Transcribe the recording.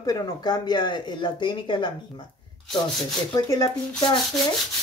Pero no cambia, la técnica es la misma. Entonces, después que la pintaste,